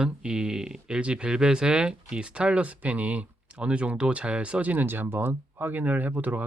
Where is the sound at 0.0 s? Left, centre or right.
Centre.